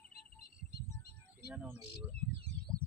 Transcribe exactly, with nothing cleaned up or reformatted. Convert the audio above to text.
చిన్ననే ఉన్నది ఇది కూడా.